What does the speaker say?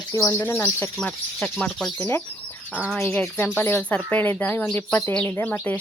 ಪ್ರತಿಯೊಂದನ್ನು ನಾನು ಚೆಕ್ ಮಾಡ್ಕೊಳ್ತೀನಿ. ಈಗ ಎಕ್ಸಾಂಪಲ್, ಇವಾಗ ಸರ್ಪೆ ಹೇಳಿದ್ದೆ, ಒಂದು 27 ಇದೆ ಮತ್ತು.